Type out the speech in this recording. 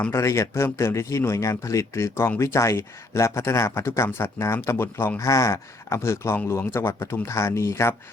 รายละเอียดเพิ่มเติมได้ที่หน่วยงานผลิตหรือกองวิจัย และพัฒนาพันธุกรรมสัตว์น้ำตำบลคลอง 5 อำเภอคลองหลวงจังหวัดปทุมธานีครับ